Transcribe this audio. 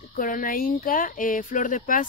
Corona Inca, Flor de Paz.